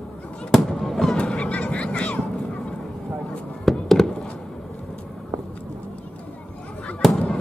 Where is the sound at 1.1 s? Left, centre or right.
Centre.